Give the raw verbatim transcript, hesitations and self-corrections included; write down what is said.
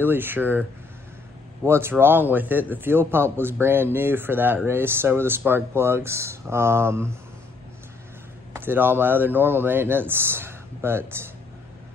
Really sure what's wrong with it. The fuel pump was brand new for that race, so were the spark plugs. Um, did all my other normal maintenance, but